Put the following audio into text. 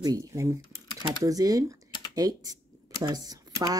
Let me type those in. 8 plus 5.